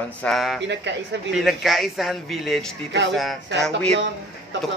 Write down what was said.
Sa Pinagkaisa Village. Pinagkaisahan Village dito sa Kawit, Toclong.